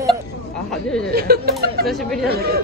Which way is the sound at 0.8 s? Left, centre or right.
Centre.